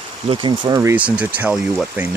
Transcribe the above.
looking for a reason to tell you what they know.